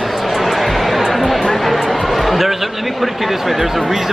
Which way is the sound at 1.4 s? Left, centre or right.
Centre.